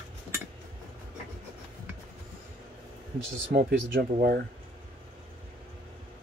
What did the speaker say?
Just a small piece of jumper wire.